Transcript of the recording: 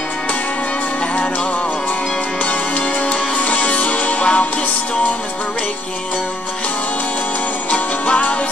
At all. So while this storm is breaking, while there's